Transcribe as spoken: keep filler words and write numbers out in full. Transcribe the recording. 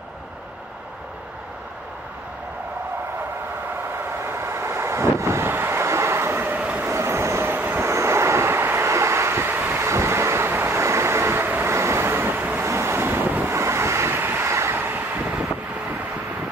(no speech)